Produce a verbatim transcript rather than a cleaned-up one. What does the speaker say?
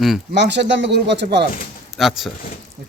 হুম। মাংসের দামে গরু পাচ্ছে পালার। আচ্ছা।